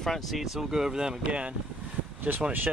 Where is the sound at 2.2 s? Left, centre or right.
Right.